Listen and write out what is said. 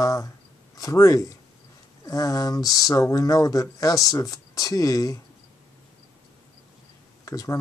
3. And so we know that S of t, because we're